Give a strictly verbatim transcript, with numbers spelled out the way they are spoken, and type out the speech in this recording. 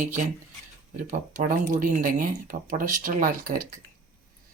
കഴിക്കാൻ ഒരു പപ്പടം കൂടി ഉണ്ടെങ്കിൽ, പപ്പടം ഇഷ്ടമുള്ള ആൾക്കാർക്ക്.